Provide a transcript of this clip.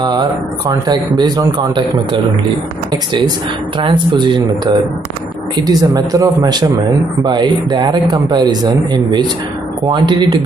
Are contact based on contact method only. Next is transposition method. It is a method of measurement by direct comparison in which quantity to